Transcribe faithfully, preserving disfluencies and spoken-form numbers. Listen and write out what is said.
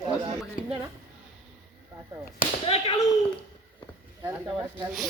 না। পাঁচ ওভার।